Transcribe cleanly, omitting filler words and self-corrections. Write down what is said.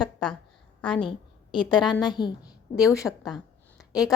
शकता आणि इतरांनाही देऊ शकता. एका.